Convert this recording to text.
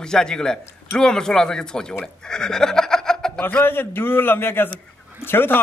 下这个了，肉没说了，这就炒焦了。我说这牛肉冷面该是清汤。